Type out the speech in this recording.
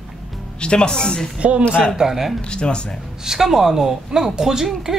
してます。ホームセンターね。はい、してますね。しかもなんか個人経